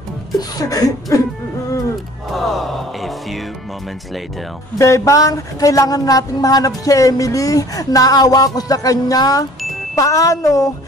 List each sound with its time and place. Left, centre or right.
0.4 s speech: left
2.3 s music: centre
4.7 s speech: left